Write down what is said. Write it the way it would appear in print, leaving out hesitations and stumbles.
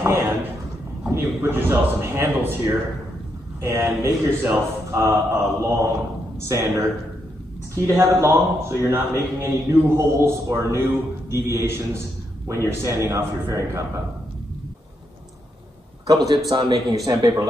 Hand, you can even put yourself some handles here and make yourself a long sander. It's key to have it long so you're not making any new holes or new deviations when you're sanding off your fairing compound. A couple tips on making your sandpaper